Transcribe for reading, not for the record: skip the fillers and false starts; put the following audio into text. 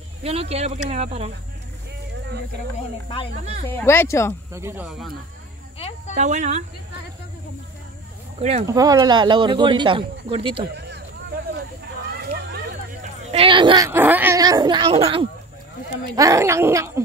Yo no quiero porque me va a parar. Yo quiero que se me pare, lo que sea. Huecho. Está bueno, ¿ah? Creo. Fue solo la gordurita. Gordito. Gordito.